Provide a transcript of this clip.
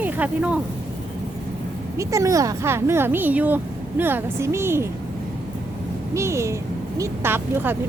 ค่ะพี่น้อง มีแต่เนื้อค่ะ เนื้อมีอยู่ เนื้อก็สิมีตับอยู่ค่ะพี่